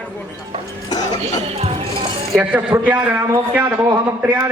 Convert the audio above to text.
యస్య స్మృత్యాదనామోక్యాదమోహముక్త్ర్యా.